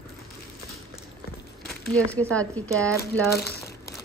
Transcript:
ये उसके साथ की कैप, ग्लव्स।